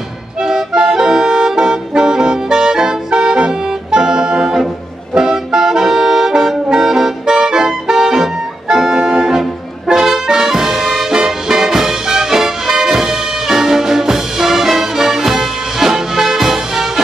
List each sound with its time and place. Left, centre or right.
0.4 s music: centre